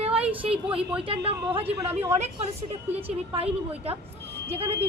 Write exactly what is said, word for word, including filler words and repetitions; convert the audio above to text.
দেওয়াই সেই বই, বইটার নাম মহাজীবন। আমি অনেক কলেজ স্ট্রিটে খুঁজেছি, আমি পাইনি বইটা, যেখানে।